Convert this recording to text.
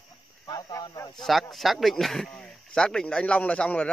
Xác định anh Long là xong rồi.